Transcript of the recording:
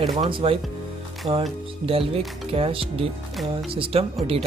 Advance wipe, Dalvik cache system और data.